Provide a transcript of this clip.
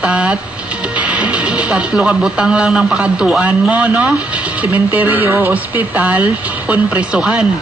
Tatlo ka butang lang ng pakadtuan mo, no? Sementeryo, ospital, kun prisuhan.